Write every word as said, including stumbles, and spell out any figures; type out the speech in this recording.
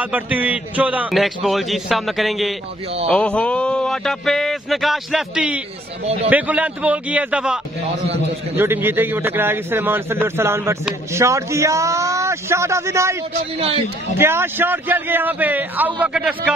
बढ़ती हुई चौदह। नेक्स्ट बॉल जी सामना करेंगे। ओहो, what a pace, Nakash lefty, बिल्कुल लेंथ बॉल की है इस दफा। जो टीम जीतेगी वो टकराएगी सलमान सल्लू और सलान भट्ट से। शॉट किया, shot of the night, क्या शॉट खेल गए यहाँ पे, आउट।